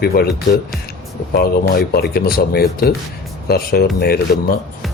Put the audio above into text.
പഴുത്ത് പാകമായി പറിക്കുന്ന സമയത്ത് കർഷകർ നേരിടുന്ന.